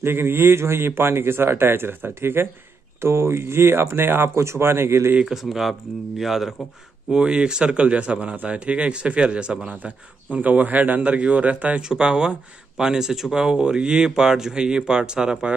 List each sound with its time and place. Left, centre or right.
0.0 s a man's voice: right
3.0 s speech: right
4.4 s speech: right
5.2 s speech: centre
7.1 s speech: centre
11.9 s speech: centre